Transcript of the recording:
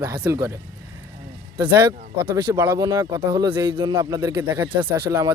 হাসিল করে। তো যাই হোক, কথা বেশি বাড়াবো না। কথা হলো যে এই জন্য আপনাদেরকে দেখাচ্ছে আসলে আমাদের।